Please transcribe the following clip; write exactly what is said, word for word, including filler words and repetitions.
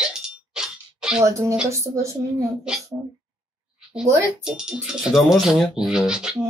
Вот, мне кажется, больше меня прошел. Город типа. Сюда можно, нет? Не знаю.